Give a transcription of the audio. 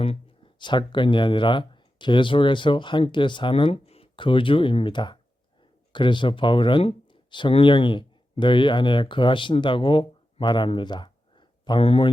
사건이 아니라 계속해서 함께 사는 거주입니다. 그래서 바울은 성령이 너희 안에 거하신다고 말합니다. 방문.